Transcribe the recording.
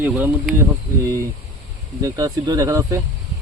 এগুলোর মধ্যে এই যে একটা ছিদ্র দেখা যাচ্ছে।